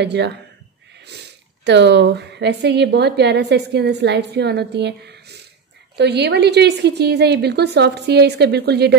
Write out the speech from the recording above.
बज रहा। तो वैसे ये बहुत प्यारा सा, इसके अंदर स्लाइड्स भी ऑन होती हैं। तो ये वाली जो इसकी चीज़ है ये बिल्कुल सॉफ्ट सी है, इसका बिल्कुल ये।